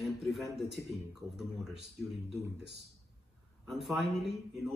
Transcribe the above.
And prevent the tipping of the molars during doing this. And finally, in